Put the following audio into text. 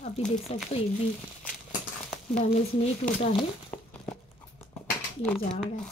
आप भी देख सकते हो, ये भी बैंगल्स नहीं टूटा है, ये जा रहा है।